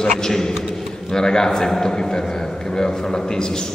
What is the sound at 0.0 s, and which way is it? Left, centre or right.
A man's voice, centre.